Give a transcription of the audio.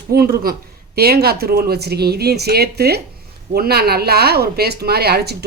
Spoon இருக்கும் தேங்காய் துருவல் வச்சுருக்கேன். இதையும் சேர்த்து ஒன்றா நல்லா ஒரு பேஸ்ட் மாதிரி அரைச்சிக்கிட்டு.